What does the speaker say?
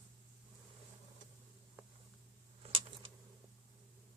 (no speech)